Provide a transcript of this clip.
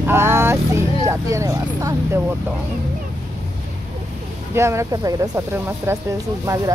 Ah, sí, ya tiene bastante botón. Yo ya miro que regreso a traer más trastes esos más grandes.